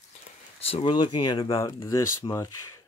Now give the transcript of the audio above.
So we're looking at about this much.